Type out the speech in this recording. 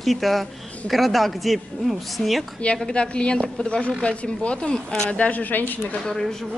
Какие-то города, где, ну, снег. Я когда клиенток подвожу к этим ботам, даже женщины, которые живут